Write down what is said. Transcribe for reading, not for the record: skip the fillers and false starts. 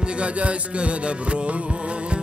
Негодяйское добро.